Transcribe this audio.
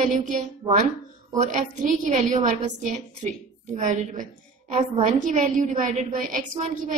Value क्या है 1 और F3 की वैल्यू हमारे पास क्या है 3 divided by F1 की value divided by x1 की।